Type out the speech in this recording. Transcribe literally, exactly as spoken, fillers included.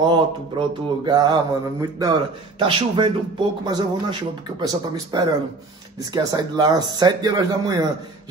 Moto pra outro lugar, mano, muito da hora. Tá chovendo um pouco, mas eu vou na chuva, porque o pessoal tá me esperando. Diz que ia sair de lá às sete horas da manhã.